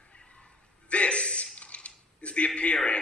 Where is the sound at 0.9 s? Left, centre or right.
Left.